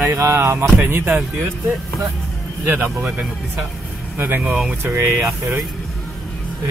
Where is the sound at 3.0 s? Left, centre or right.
Centre.